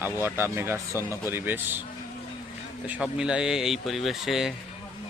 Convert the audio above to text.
আবহাওয়াটা মেঘাচ্ছন্ন পরিবেশ। তো সব মিলায়ে এই পরিবেশে।